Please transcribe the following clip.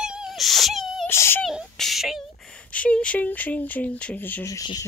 Shing, shing, shing, shing, shing, shing, shing, shing, shing, shing.